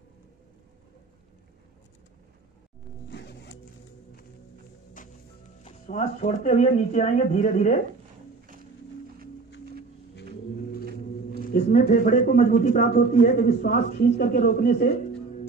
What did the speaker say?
श्वास छोड़ते हुए नीचे आएंगे धीरे धीरे। इसमें फेफड़े को मजबूती प्राप्त होती है क्योंकि श्वास खींच करके रोकने से।